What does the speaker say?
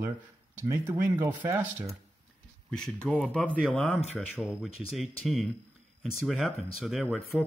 To make the wind go faster, we should go above the alarm threshold, which is 18, and see what happens. So there we're at 4.